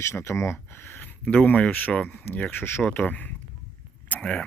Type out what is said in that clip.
Тому думаю, що якщо що, то.